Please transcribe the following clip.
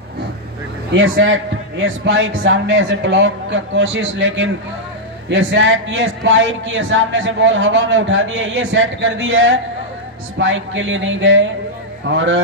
ये सेट, ये स्पाइक, सामने से ब्लॉक का कोशिश, लेकिन ये सेट, ये स्पाइक, ये सामने से बॉल हवा में उठा दी है, ये सेट कर दी है, स्पाइक के लिए नहीं गए। और।